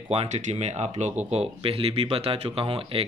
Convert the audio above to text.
Quantity में आप लोगों को पहले भी बता चुका हूँ। एक।